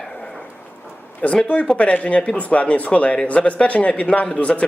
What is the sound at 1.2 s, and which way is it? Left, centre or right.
Speech, left.